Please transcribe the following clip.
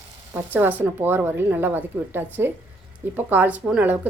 பச்சை வாசனை போகிற வரையிலும் நல்லா வதக்கி விட்டாச்சு. இப்போ 1/4 ஸ்பூன் அளவுக்கு.